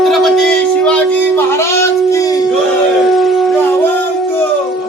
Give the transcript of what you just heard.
छत्रपती शिवाजी महाराज की. रावण.